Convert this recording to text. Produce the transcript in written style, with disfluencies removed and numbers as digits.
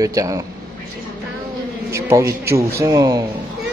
Chả chỉ bao nhiêu chủ xem mà.